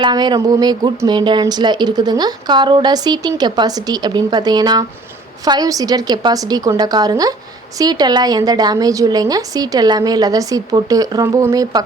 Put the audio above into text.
எல்லாமே ரொம்பவுமே குட் மெயின்டெனன்ஸில் இருக்குதுங்க. காரோட சீட்டிங் கெப்பாசிட்டி அப்படின்னு பார்த்தீங்கன்னா 5 சீட்டர் கெப்பாசிட்டி கொண்ட காருங்க. சீட்டெல்லாம் எந்த டேமேஜும் இல்லைங்க. சீட் எல்லாமே லெதர் சீட் போட்டு ரொம்பவுமே.